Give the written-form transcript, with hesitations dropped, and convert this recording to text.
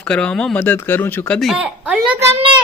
કરવામાં મદદ કરું છું કદી. ઓલું તમને.